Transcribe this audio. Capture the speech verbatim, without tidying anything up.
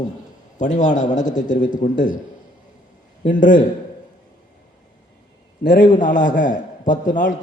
பணிவான வணக்கத்தை தெரிவித்துக் கொண்டு, இன்று நிறைவு நாளாக பத்து நாள்.